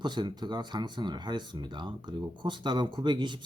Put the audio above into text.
10%가 상승을 하였습니다. 그리고 코스닥은 920.